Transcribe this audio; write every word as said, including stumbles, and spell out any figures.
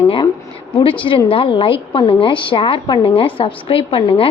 பிடிச்சிருந்தா லைக் பண்ணுங்கள், ஷேர் பண்ணுங்கள், சப்ஸ்கிரைப் பண்ணுங்கள்.